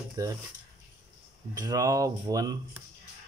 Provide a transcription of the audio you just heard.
That draw one.